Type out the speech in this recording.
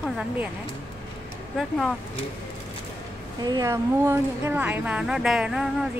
Con rắn biển ấy rất ngon. Thì mua những cái loại mà nó đề nó gì.